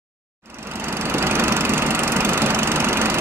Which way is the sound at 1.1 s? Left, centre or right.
Right.